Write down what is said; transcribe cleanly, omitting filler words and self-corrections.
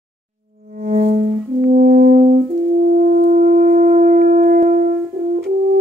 (no speech)